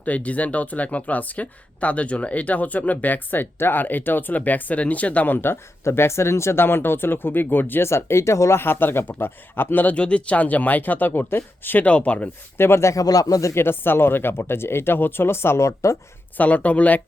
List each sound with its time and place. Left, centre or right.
0.0 s speech: left
11.9 s speech: centre
12.5 s speech: left
13.6 s speech: left
16.4 s speech: centre